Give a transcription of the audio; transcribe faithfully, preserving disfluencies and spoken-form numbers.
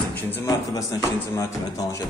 İkinci mərtəbəsinə, ikinci mərtəbə tanış.